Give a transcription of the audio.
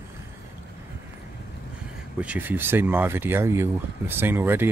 Which, if you've seen my video, you'll have seen already.